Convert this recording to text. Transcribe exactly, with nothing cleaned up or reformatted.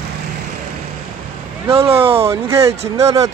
乐乐，你可以请乐乐。